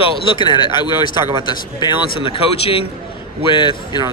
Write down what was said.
So looking at it, we always talk about this balance in the coaching with,